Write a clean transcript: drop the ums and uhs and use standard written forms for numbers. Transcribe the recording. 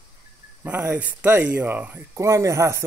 Mas tá aí, ó. E come a ração.